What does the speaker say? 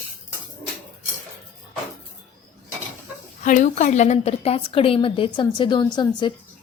हळीव काढल्यानंतर त्याच कढईमध्ये चमचे 2 चमचे.